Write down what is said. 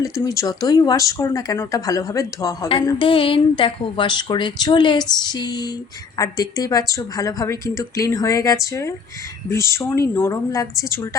তুমি যতই ওয়াশ করো না কেন ওটা ভালোভাবে ধোয়া হবে না। দেন দেখো ওয়াশ করে চলে এসেছি, আর দেখতেই পাচ্ছ ভালোভাবে কিন্তু ক্লিন হয়ে গেছে, ভীষণই নরম লাগছে চুলটা।